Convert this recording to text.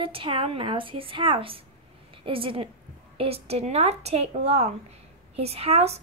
The town mouse's house. It did not take long. His house.